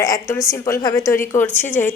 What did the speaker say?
একদম সিম্পলভাবে তৈরি করছি, যেহেতু।